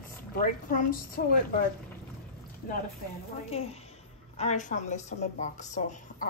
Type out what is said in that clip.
Breadcrumbs to it, but not a fan. Okay. All right, family, so my box. So I